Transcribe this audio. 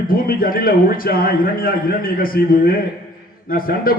பூமிக்கு அடியில ஒழிச்சான் இரண்யகசிபு. நான் சண்டை.